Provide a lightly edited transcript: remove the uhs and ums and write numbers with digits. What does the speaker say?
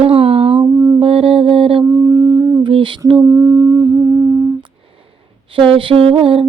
శుక్లాంబరధరం విష్ణుం శశివర్ణం.